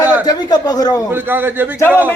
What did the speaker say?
ஜெபிக்க போகிறோம். உங்களுக்காக ஜெபிக்கிறோம்.